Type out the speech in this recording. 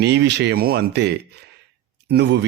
నీ విషయము అంతే. నువ్వు.